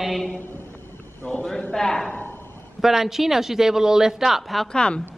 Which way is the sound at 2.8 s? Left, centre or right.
Centre.